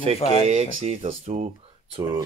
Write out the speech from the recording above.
Vergehen gewesen, dass du zur